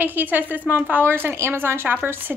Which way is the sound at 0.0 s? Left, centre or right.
Right.